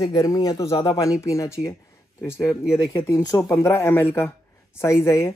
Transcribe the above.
गर्मी है तो ज़्यादा पानी पीना चाहिए, तो इसलिए ये देखिए 315 ml का साइज़ है ये।